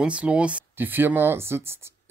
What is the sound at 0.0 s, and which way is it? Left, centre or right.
Speech, centre.